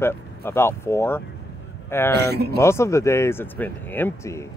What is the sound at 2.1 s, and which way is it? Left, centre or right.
Speech, right.